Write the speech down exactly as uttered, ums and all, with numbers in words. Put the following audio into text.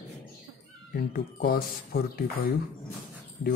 into cos forty five.